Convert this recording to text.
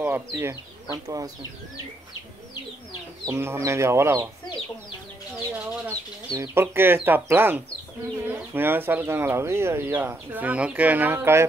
A pie, ¿cuánto hace? Como una media hora, va. Sí, como una media hora. Sí, porque está plan. Una vez salgan a la vida y ya. Sino que en esas calles.